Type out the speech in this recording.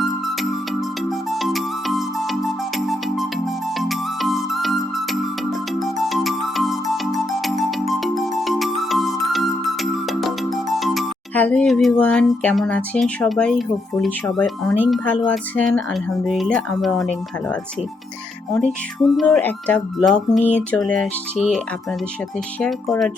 Hello everyone, কেমন আছেন সবাই? হোপফুলি সবাই অনেক ভালো আছেন। আলহামদুলিল্লাহ আমরা অনেক ভালো আছি। অনেক সুন্দর একটা ব্লগ নিয়ে চলে আসছি আপনাদের সাথে শেয়ার করার।